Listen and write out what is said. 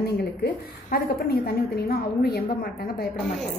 குழந்தைங்களுக்கு. அதுக்கப்புறம் நீங்கள் தண்ணி ஊற்றுனீங்கன்னா அவங்களும் எம்ப மாட்டாங்க, பயப்பட மாட்டாங்க.